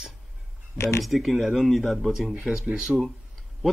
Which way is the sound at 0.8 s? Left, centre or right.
Left.